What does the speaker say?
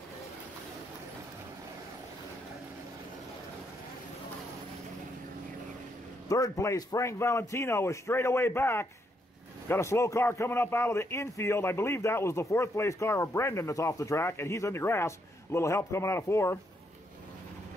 Third place, Frank Valentino is straight away back. Got a slow car coming up out of the infield. I believe that was the fourth place car of Brendan that's off the track, and he's in the grass. A little help coming out of four.